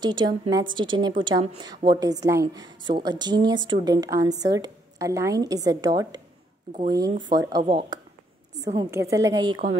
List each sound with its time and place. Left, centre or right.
0.0 s a woman's voice: centre